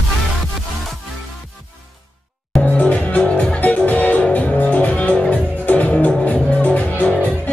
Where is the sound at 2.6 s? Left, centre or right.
Left.